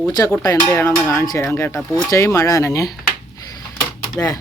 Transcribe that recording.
പൂച്ചക്കുട്ട എന്ത് ചെയ്യണമെന്ന് കാണിച്ചു തരാം കേട്ടോ. പൂച്ചയും മഴ നനഞ്ഞ്. ദേ.